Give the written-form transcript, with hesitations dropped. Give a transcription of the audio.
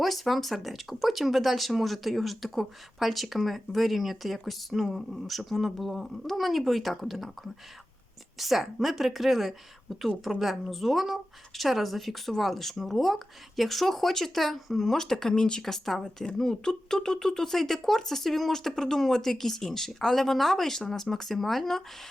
Ось вам сердечко. Потім ви далі можете його вже тако пальчиками вирівняти якось, ну, щоб воно було, ну, воно ніби і так одинакове. Все, ми прикрили ту проблемну зону, ще раз зафіксували шнурок. Якщо хочете, можете камінчика ставити. Ну, тут оцей декор, це собі можете придумувати якийсь інший. Але вона вийшла у нас максимально.